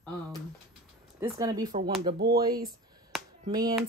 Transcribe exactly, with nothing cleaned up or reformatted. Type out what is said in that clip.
Um, this is gonna be for one of the boys, men's.